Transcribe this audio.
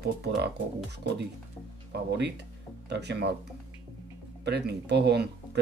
Podpora ako u Škody Favorit, takže má predný pohon,